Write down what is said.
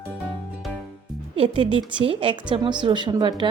এতে দিচ্ছি 1 চামচ রসুন বাটা।